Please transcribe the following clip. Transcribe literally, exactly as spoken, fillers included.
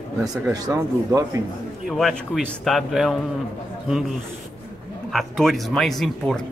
Nessa questão do doping? Eu acho que o Estado é um, um dos atores mais importantes.